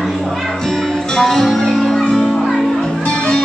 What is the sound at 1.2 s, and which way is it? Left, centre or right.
Music, centre.